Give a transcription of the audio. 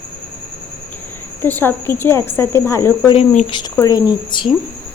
তো সব কিছু একসাথে ভালো করে মিক্সড করে নিচ্ছি।